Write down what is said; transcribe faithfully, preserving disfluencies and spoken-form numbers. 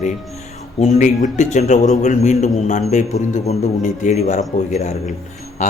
உன்னை விட்டு சென்ற உறவுகள் மீண்டும் உன் அன்பை புரிந்து கொண்டு உன்னை தேடி வரப்போகிறார்கள்.